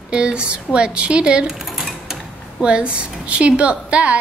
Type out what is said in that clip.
Is what she did was she built that.